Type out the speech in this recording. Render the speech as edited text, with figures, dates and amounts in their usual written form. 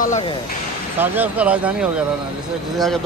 अलग है। शारजाह उसका राजधानी हो गया था ना, जैसे।